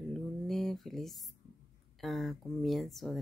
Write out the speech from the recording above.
Lunes, feliz comienzo de